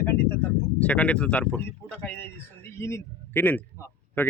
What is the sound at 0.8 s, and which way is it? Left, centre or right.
Speech, left.